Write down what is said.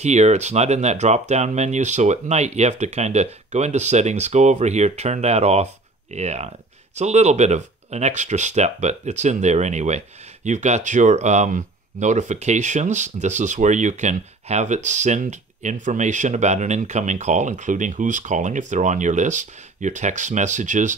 Here, it's not in that drop-down menu, so at night you have to kind of go into settings, go over here, turn that off. Yeah, it's a little bit of an extra step, but it's in there anyway. You've got your notifications. This is where you can have it send information about an incoming call, including who's calling if they're on your list, your text messages.